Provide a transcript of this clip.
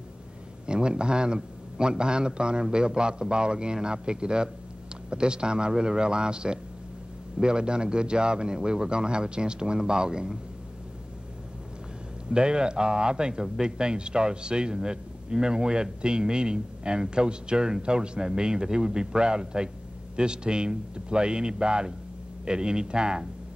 And went behind the punter, and Bill blocked the ball again, and I picked it up. But this time I really realized that Bill had done a good job and that we were going to have a chance to win the ball game. David, I think a big thing to start the season that you remember when we had a team meeting and Coach Jerden told us in that meeting that he would be proud to take this team to play anybody at any time.